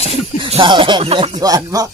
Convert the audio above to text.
Laledek cuan mah.